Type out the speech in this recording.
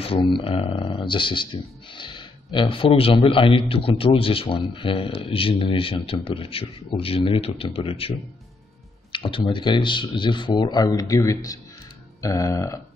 From the system. For example, I need to control this one, generation temperature or generator temperature automatically. So therefore, I will give it.